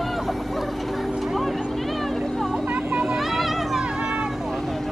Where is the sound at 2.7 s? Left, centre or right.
Right.